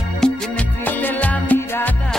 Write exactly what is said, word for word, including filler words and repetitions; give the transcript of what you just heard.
Tiene triste la mirada.